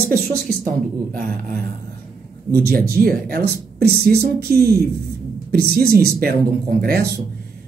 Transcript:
As pessoas que estão no dia a dia, elas precisam e esperam de um Congresso.